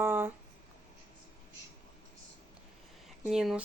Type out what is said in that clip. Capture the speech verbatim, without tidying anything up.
Ні, ну.